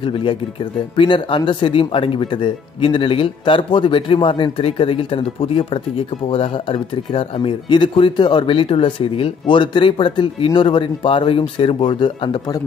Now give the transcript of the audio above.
வெளியாகியிருக்கிறது. பின்னர் அந்த செய்தியும் அடங்கிவிட்டது. இந்த நிலையில் தற்போது வெற்றிமாறனின் திரைக்கதையில் தனது புதிய படத்தை இயக்கப் போவதாக அறிவித்திருக்கிறார் அமீர். இது குறித்து அவர் வெளியிட்டுள்ள செய்தியில், ஒரு திரைப்படத்தில் இன்னொருவரின் பார்வையும் சேரும்பொழுது அந்த படம்